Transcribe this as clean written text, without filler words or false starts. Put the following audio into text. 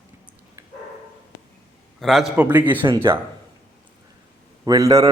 Raj पब्लिकेशनच्या welder.